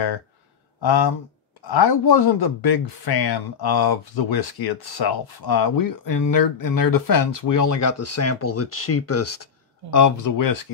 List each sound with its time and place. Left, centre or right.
0.8 s speech: left